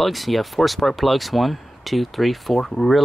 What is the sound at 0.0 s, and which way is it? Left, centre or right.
Speech, centre.